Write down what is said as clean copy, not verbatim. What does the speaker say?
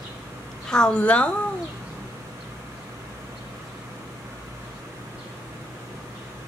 好了。